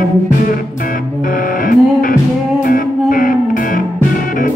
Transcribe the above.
Never get enough. Never get enough.